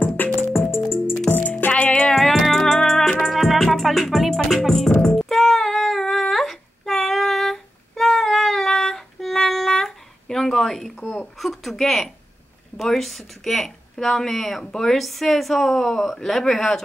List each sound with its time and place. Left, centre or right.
0.2 s music: left
1.7 s music: left
2.0 s music: centre
3.3 s music: centre
12.7 s speech: centre